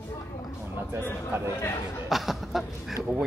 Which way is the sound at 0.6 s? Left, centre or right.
Right.